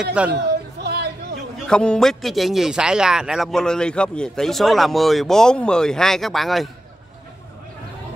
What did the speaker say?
Tình không biết cái chuyện gì xảy ra, Đại Lâm ly khớp gì, tỷ số là 14-12 các bạn ơi.